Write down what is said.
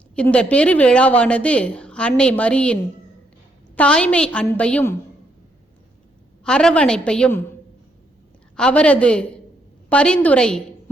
இந்த பெருவிழாவானது அன்னை மரியின் தாய்மை அன்பையும் அரவணைப்பையும் அவரது பரிந்துரை.